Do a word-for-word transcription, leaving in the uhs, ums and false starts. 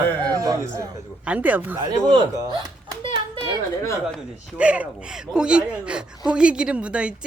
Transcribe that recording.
문 열려 있어요. 그래가지고 안 돼요, 뭐. 날 더우니까 안돼 안돼. 내놔 내놔. 가지고 이제 시원하라고. 고기 아니야 그거. 고기 기름 묻어있지?